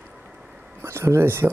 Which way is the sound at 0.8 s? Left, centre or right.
Right.